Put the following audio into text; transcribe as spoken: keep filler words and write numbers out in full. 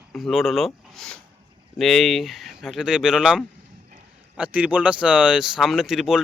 Load হলো। এই factory থেকে বেরোলাম। আর ত্রিপলটা সামনে ত্রিপল।